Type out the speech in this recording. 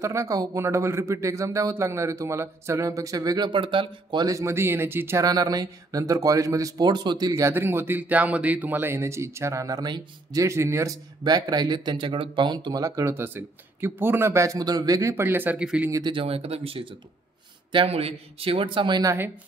तर नका हो, पुन्हा double repeat exam द्यावंच लागणार आहे तुम्हाला. सगळ्यांपेक्षा वेगळं पडताल, कॉलेजमध्ये येण्याची इच्छा राहणार नाही. नंतर कॉलेजमध्ये स्पोर्ट्स होतील, गॅदरिंग होतील, त्यामध्येही तुम्हाला येण्याची इच्छा राहणार नाही. जे सिनियर्स बॅक राहिलेत त्यांच्याकडे पाहून तुम्हाला कळत असेल की पूर्ण बॅचमधून वेगळी पडल्यासारखी फिलिंग येते जेव्हा एखादा विषय जातो. त्यामुळे शेवटचा महिना आहे.